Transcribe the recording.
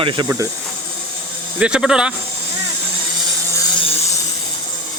ഇഷ്ടപ്പെട്ടു. ഇത് ഇഷ്ടപ്പെട്ടോടാ?